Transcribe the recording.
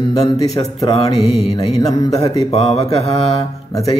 ಛಿಂದಂತಿ ಶಸ್ತ್ರಾಣಿ ನೈನಂ ದಹತಿ ಪಾವಕಃ ನ.